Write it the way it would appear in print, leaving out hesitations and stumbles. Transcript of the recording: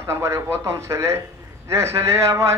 নম্বরে প্রথম ছেলে, যে ছেলে আমার।